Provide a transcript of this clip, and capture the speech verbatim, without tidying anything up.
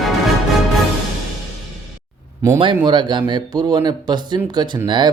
મોમાઈમોરા ગામે પૂર્વ અને પશ્ચિમ કચ્છ નાયબ.